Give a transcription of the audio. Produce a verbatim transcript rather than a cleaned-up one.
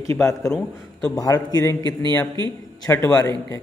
की बात करूं तो भारत की रैंक कितनी है आपकी? छठवां रैंक है।